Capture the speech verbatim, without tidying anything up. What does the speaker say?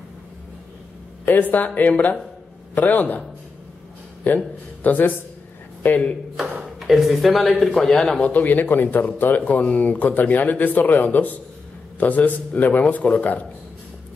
Esta hembra redonda. Bien, entonces el, el sistema eléctrico allá de la moto viene con interruptor, con, con terminales de estos redondos. Entonces le podemos colocar.